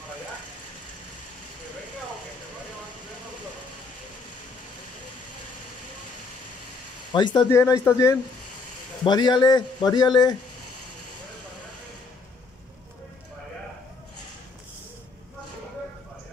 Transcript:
Ahí estás bien, ahí estás bien. Varíale, varíale.